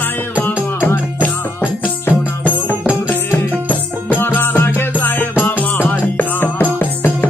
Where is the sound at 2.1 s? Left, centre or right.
Left.